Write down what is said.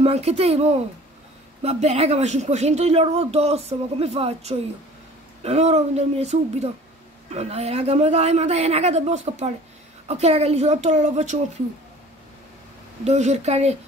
Ma anche te, mo. Vabbè, raga, ma 500 di loro addosso, ma come faccio io? Ma no, devo dormire subito. Ma dai, raga, ma dai, raga, dobbiamo scappare. Ok, raga, l'isolotto non lo facciamo più. Devo cercare.